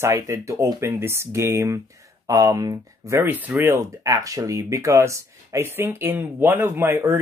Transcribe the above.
Excited to open this game. Very thrilled actually, because I think in one of my